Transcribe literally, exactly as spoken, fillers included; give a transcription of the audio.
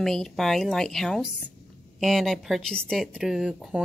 Made by Lighthouse, and I purchased it through Coin.